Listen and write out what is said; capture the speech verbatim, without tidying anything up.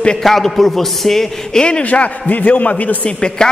Pecado por você, ele já viveu uma vida sem pecado.